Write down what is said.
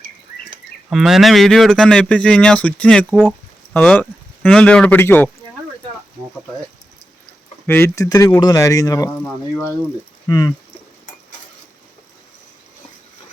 അമ്മേനെ വീഡിയോ എടുക്കാൻ ഏൽപ്പിച്ച് കഴിഞ്ഞാൽ സ്വിച്ച് ഞെക്കുവോ അതോ നിങ്ങളുടെ അവിടെ പിടിക്കുവോ? ഞങ്ങൾ വിളിച്ചോളാം. നോക്കട്ടെ. വെയിറ്റ് ഇത്തിരി കൂടുതലായിരിക്കും ചിലപ്പോൾ. അത് നനയുവായതുകൊണ്ട്. ഉം.